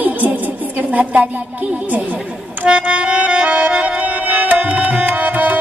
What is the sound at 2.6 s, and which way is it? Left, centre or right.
Music, centre.